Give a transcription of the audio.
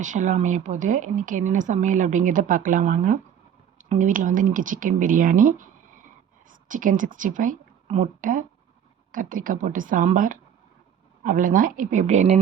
ஸ்பெஷலாக அமைய போகுது. இன்றைக்கி என்னென்ன சமையல் அப்படிங்கிறத பார்க்கலாம் வாங்க. எங்கள் வீட்டில் வந்து இன்றைக்கி சிக்கன் பிரியாணி, சிக்கன் 65, முட்டை, கத்திரிக்காய் போட்டு சாம்பார், அவ்வளோதான். இப்போ எப்படி என்னென்ன.